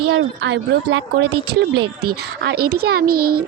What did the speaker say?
আর eyebrow black করে দিচ্ছিল blade দিয়ে। আর এদিকে আমি এই